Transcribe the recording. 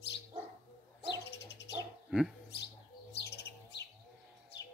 Hı?